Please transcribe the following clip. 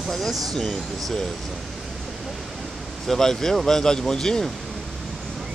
Faz assim, princesa. Você vai ver? Vai andar de bondinho?